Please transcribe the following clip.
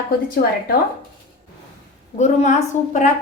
கொதிச்சு வரட்டும். குருமா சூப்பராக.